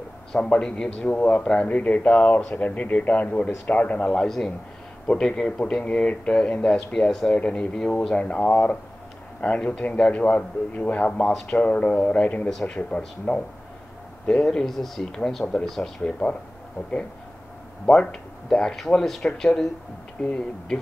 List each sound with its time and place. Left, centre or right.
0.3 s a man's voice: centre
1.7 s a man's voice: left; by 15.9 s centre
16.0 s a man's voice: centre
17.8 s a man's voice: centre